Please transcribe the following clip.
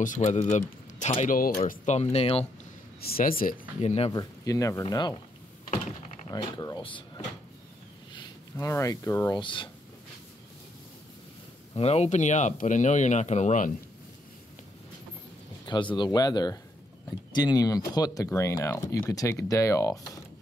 Whether the title or thumbnail says it, you never know. All right, girls. All right, girls. I'm gonna open you up, but I know you're not gonna run. Because of the weather, I didn't even put the grain out. You could take a day off.